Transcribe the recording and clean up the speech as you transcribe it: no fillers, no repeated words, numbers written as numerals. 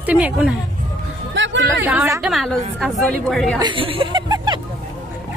তুমি একো নাই। গাঁৱৰ একদম আজলি বোৱাৰী।